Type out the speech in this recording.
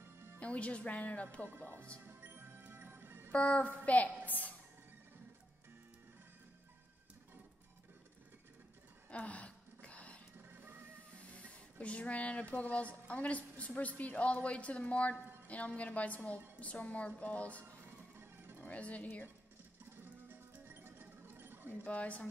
And we just ran out of Pokeballs. Perfect. Oh, God. We just ran out of Pokeballs. I'm gonna super speed all the way to the mart, and I'm gonna buy some more balls. Where is it here? And buy some.